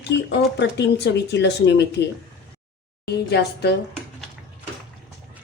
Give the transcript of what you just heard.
की अप्रतिम चवीची लसुणी मेथी आहे. जास्त.